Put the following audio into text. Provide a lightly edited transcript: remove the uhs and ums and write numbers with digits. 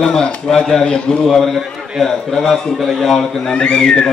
சிவாச்சாரிய குரு அவர்களுடைய பிரகாஷ் குருக்கள் ஐயா அவர்களுக்கு நன்றி தெரிவித்துக்.